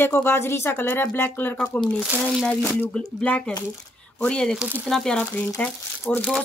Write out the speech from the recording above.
देखो गाजरी सा कलर है, ब्लैक कलर का कॉम्बिनेशन है, navy blue black है ये। और ये देखो कितना प्यारा प्रिंट है। और दो।